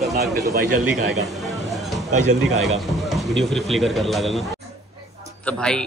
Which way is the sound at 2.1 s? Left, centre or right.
Right.